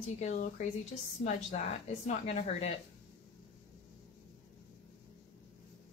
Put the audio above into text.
You get a little crazy, just smudge that. It's not going to hurt it.